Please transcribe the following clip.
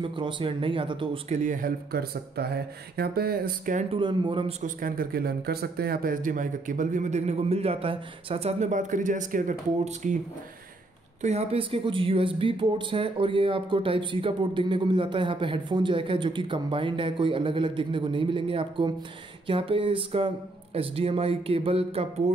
में cross hair नहीं आता तो उसके लिए हेल्प कर सकता है। यहाँ पे scan to learn more, हम इसको स्कैन करके लर्न कर सकते हैं। यहाँ पे HDMI का केबल भी हमें देखने को मिल जाता है। साथ साथ में बात करी जाए इसके अगर पोर्ट्स की, तो यहाँ पे इसके कुछ USB ports हैं और ये आपको टाइप सी का पोर्ट देखने को मिल जाता है। यहाँ पे हेडफोन जैक है जो कि कंबाइंड है, कोई अलग अलग देखने को नहीं मिलेंगे आपको। यहाँ पे इसका HDMI cable का पोर्ट।